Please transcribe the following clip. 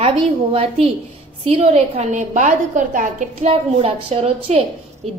આવી હોવાથી શિરોરેખાને બાદ કરતા કેટલાક મૂળાક્ષરો છે એ.